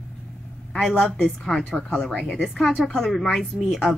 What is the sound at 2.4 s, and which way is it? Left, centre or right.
Speech, centre.